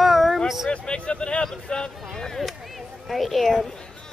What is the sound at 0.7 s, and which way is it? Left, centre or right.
Speech, left.